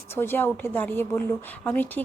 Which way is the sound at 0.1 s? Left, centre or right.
Centre.